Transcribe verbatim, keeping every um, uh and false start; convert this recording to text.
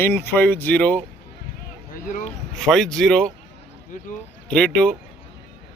Nine five zero five zero five zero three two. Three two.